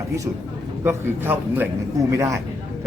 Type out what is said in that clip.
ที่สุดก็คือเข้าถึงแหล่งเงินกู้ไม่ได้